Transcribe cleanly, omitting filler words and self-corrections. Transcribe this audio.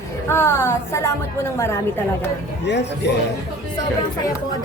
Salamat po ng marami talaga. Yes, Ken. Sobrang saya po.